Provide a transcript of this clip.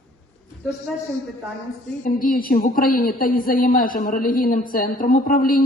Тож першим питанням стоїть Діючим в Україні та і за її межами релігійним центром управління.